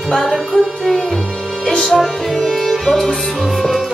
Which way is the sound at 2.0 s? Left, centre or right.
Centre.